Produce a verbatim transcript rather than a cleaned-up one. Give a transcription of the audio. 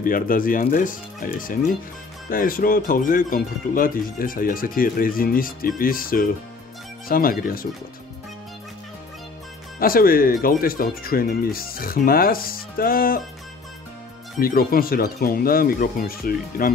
არ დაზიანდეს, აი ესენი, და ეს რო თავზე კომფორტულად იჯდეს აი ასეთი რეზინის ტიპის სამაგრი, ასე ვთქვათ. ასევე გავტესტავთ ჩვენ მის ხმას და მიკროფონს, რა თქმა უნდა, მიკროფონს.